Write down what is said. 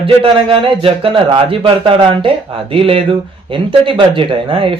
Budget అనగానే జక్కన్న రాజీ పడతాడా అంటే అది లేదు. ఎంతటి బడ్జెట్ అయినా.